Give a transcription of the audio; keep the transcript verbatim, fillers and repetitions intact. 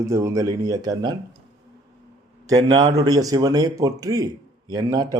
உங்கள் இனிய கண்ணன். தென்னாடுடைய சிவனே போற்றி, எந்நாட்ட.